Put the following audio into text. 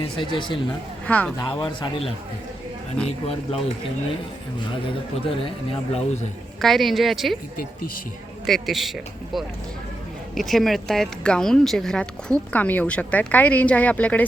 नेसायची असेल ना, तर 10 वार साडी लागते आणि एक वार ब्लाऊज. त्यामुळे हा त्याचा पदर आहे आणि हा ब्लाऊज आहे. काय रेंज आहे याची? ही 3300. 3300, बरं. इथे मिळत आहेत गाऊन, जे घरात खूप कामी येऊ शकतात. काय रेंज आहे आपल्याकडे?